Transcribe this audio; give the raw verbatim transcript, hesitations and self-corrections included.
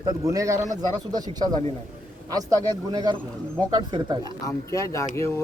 तर गुन्हेगारांना जरासुद्धा शिक्षा झाली नाही. आज तागायत गुन्हेगार मोकाट फिरतायत. आमच्या जागेवर.